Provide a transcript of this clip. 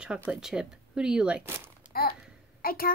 Chocolate chip. Who do you like? I